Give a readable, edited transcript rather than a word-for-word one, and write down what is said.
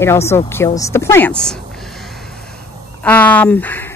It also kills the plants.